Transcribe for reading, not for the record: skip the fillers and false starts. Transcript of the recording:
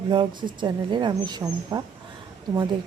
Blogs চ্যানেলের আমি শম্পা তোমাদের।